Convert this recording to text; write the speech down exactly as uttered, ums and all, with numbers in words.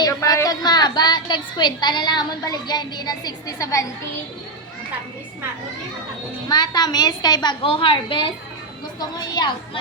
Pag mahaba, tag kwenta na lang amon baligya, hindi na sixty, seventy. Matamis, kay bago harvest. Gusto mo iyaw.